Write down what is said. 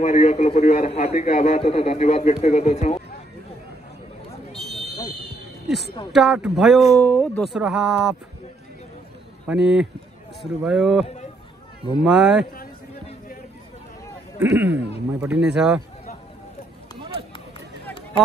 युवा क्लब परिवार हार्दिक आभार तथा धन्यवाद व्यक्त गर्दछौँ। स्टार्ट भयो दोस्रो हाफ पनि सुरु भयो। भुम्माईपट्टि नै छ।